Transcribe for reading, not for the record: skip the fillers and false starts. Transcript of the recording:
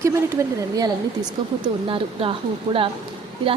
ముఖ్యమైనటువంటి నిర్ణయాలన్నీ తీసుకోబోతూ ఉన్నారు. రాహువు కూడా ఈ